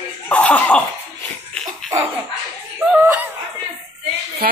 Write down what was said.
Oh.